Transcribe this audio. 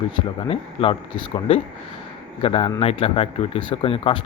బీచ్లో కానీ లాడ్జ్ తీసుకోండి. ఇక్కడ night life activities కొంచెం కాస్ట్.